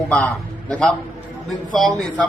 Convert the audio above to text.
มานะครับหนึ่งซองนี่สา